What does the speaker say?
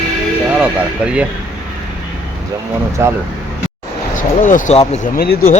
ચાલો તાર કરીએ જમવાનું ચાલુ. ચાલો દોસ્તો, આપણે જમી લીધું છે.